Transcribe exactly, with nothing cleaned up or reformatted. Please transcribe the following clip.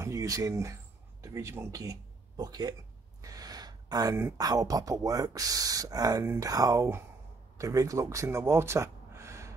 Using the RidgeMonkey bucket and how a popper works and how the rig looks in the water.